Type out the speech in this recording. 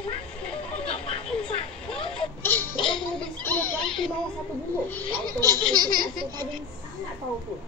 Walaupun lebih 10 peranti bawah satu bumbung, router Wi-Fi 6 Astro Fiber ni sangat powerful.